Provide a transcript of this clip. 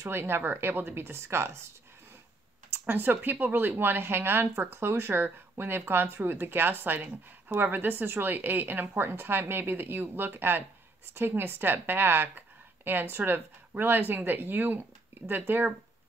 Really never able to be discussed. And so people really want to hang on for closure when they've gone through the gaslighting. However, this is really an important time maybe that you look at taking a step back and sort of realizing that their